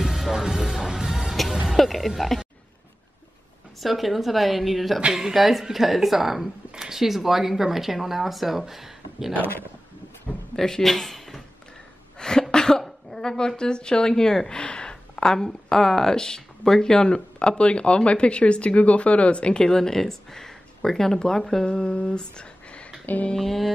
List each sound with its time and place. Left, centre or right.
0.0 s music: centre
1.8 s speech: centre
3.8 s speech: centre
10.5 s speech: centre
12.2 s cough: centre
12.8 s a woman's voice: centre
21.6 s humming: left
23.3 s a woman's voice: centre